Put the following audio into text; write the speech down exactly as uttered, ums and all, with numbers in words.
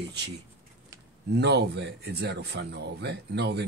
nove e zero fa nove, nove.